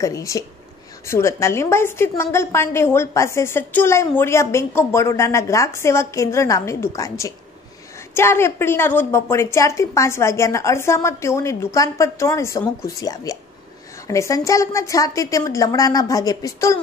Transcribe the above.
કરી છે. સુરતના લિંબાયત સ્થિત મંગલ પાંડે હોલ પાસે સચ્ચુલાઈ મોરિયા બેંક ઓફ બરોડાના ગ્રાહક સેવા કેન્દ્ર નામની દુકાન છે. 4 એપ્રિલના રોજ બપોરે 4થી 5 વાગ્યાના અરસામાં તેઓની દુકાન પર ત્રણ ઇસમો ઘૂસી આવ્યા અને સંચાલકના છાતી તેમજ લમણાના ભાગે પિસ્તોલ.